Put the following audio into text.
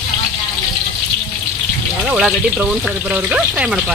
ಇವಾಗ ಉಳ್ಳಾಗಡ್ಡಿ brown colour ಬರೋವರೆಗೂ ಫ್ರೈ ಮಾಡ್ಕೊ.